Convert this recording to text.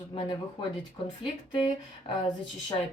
В мене виходять конфлікти, зачищаю.